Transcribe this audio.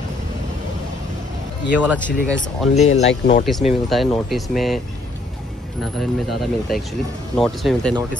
ये वाला chilli guys only like north east में मिलता है, नॉर्थ ईस्ट में, नागालैंड में ज़्यादा मिलता है actually, north east में मिलता है, नॉर्थ ईस्ट।